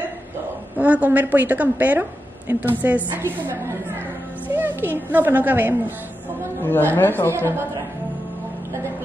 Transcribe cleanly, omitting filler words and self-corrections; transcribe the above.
Vamos a comer pollito campero. Entonces... Aquí comemos. Sí, aquí. No, pero no cabemos. ¿Y la mesa o qué?